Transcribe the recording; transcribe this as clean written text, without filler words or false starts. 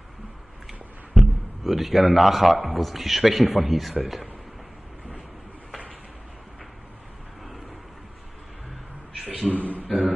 Würde ich gerne nachhaken, wo sind die Schwächen von Hiesfeld? Schwächen.